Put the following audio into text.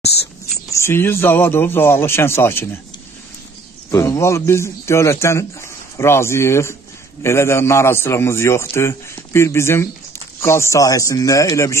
Çingiz Zavadov, Zavallı kənd sakini. Buyurun. Vallahi biz dövlətdən razıyıq. Elə də narazılığımız yoxdur. Bir bizim qaz sahəsində elə bir.